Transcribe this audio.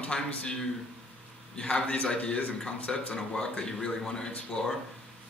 Sometimes you have these ideas and concepts and a work that you really want to explore.